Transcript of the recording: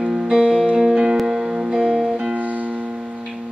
(no speech)